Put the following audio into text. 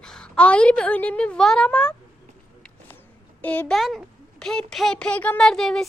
Ayrı bir önemi var ama ben peygamber devesi.